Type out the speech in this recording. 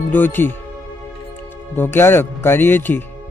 શબ્દોથી, તો ક્યારેક કાર્યથી.